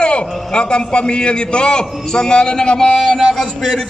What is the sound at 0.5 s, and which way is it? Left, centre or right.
A man's voice, left.